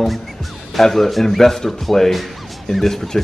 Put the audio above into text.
As an investor play in this particular.